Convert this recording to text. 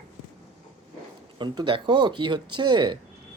সন্টু দেখো কি হচ্ছে।